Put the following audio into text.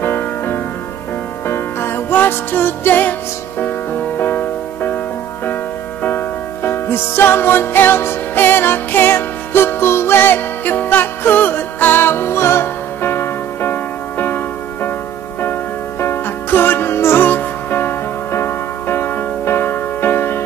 I watched her dance with someone else, and I can't look away. If I could, I would. I couldn't move.